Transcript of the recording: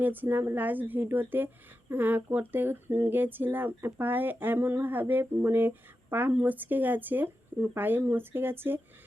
গেছিলাম লাস্ট ভিডিওতে করতে গেছিলাম, পায়ে এমনভাবে মানে পা মচকে গেছে, পায়ে মচকে গেছে।